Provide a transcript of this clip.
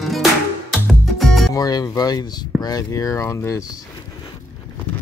Good morning, everybody. This is Brad here on this